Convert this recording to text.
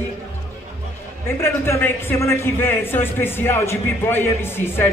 Lembrando também que semana que vem é edição especial de B-Boy e MC, certo?